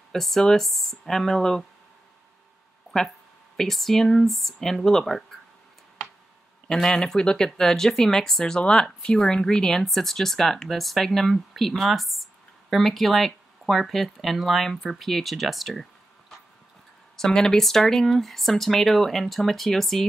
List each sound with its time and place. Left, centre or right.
0.1 s speech: centre
3.5 s speech: centre
6.7 s speech: centre